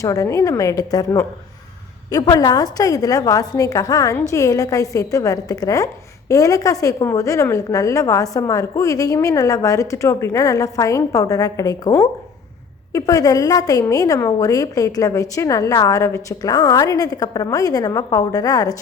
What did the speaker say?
உடனே நம்ம எடுத்துடணும். இப்போ லாஸ்ட்டாக இதில் வாசனைக்காக 5 ஏலக்காய் சேர்த்து வறுத்துக்கிறேன். ஏலக்காய் சேர்க்கும்போது நம்மளுக்கு நல்ல வாசமாக இருக்கும். இதையுமே நல்லா வறுத்துட்டோம் அப்படின்னா நல்லா ஃபைன் பவுடராக கிடைக்கும். இப்போ இது எல்லாத்தையுமே நம்ம ஒரே பிளேட்டில் வச்சு நல்லா ஆற வச்சுக்கலாம். ஆறினதுக்கப்புறமா இதை நம்ம பவுடரை அரைச்சி.